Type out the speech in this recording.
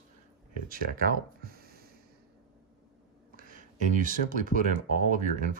Hit checkout. And you simply put in all of your